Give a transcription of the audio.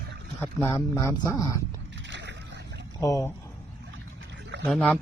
นะครับ น้ำสะอาด ก็ และน้ำ